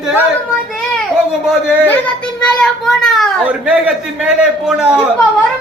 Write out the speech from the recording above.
போகும்போது போகும்போது மேகத்தின் மேலே போனார். அவர் மேகத்தின் மேலே போனார். இப்ப வரும்.